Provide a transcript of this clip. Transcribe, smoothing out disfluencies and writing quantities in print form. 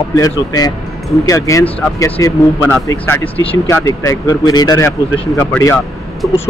Players होते हैं उनके अगेंस्ट आप कैसे मूव बनाते हैं, एक स्टैटिस्टिशियन क्या देखता है, अगर कोई रेडर है अपोजिशन का बढ़िया तो उसको।